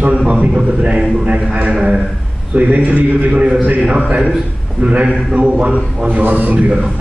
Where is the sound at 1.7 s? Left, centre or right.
Right.